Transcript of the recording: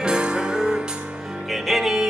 Can any